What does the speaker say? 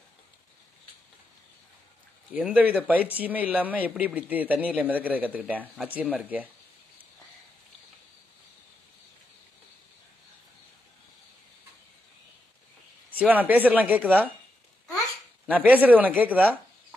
எந்தவித பயிற்சியுமே இல்லாம எப்படி இப்படி தண்ணீர்ல மிதக்கிறத கத்துக்கிட்டேன், ஆச்சரியமா இருக்கே. சிவா, நான் பேசுறதெல்லாம் கேக்குதா? நான் பேசுறது உனக்கு கேக்குதா?